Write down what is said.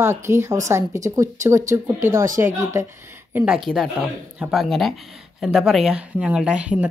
ബാക്കി അവസാനിപ്പിച്ച് കൊച്ചു കൊച്ചു കുട്ടി ദോശയാക്കിയിട്ട് ഉണ്ടാക്കിയതാട്ടോ. അപ്പം അങ്ങനെ എന്താ പറയുക, ഞങ്ങളുടെ ഇന്നത്തെ.